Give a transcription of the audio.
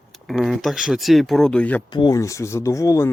Так що цією породою я повністю задоволений.